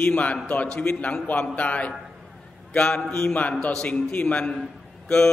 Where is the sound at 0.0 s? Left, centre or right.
Left.